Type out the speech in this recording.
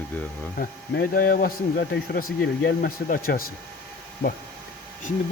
MDA. Heh, MDA'ya bastın zaten şurası gelir. Gelmezse de açarsın. Bak. Şimdi.